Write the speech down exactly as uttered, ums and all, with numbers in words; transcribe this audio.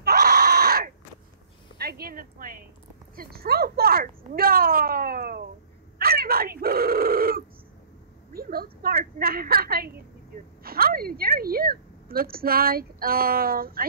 Fart! I get in the plane. Control farts! No! Everybody poops! We both farts now. I get to do it. How dare you? Looks like um I.